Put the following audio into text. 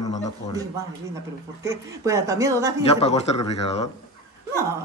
Nos mandó a cobrar. Dije, madre linda, pero ¿por qué? Pues hasta miedo da, fíjese. ¿Ya pagó este refrigerador? No.